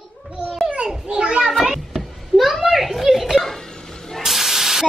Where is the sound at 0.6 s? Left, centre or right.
Right.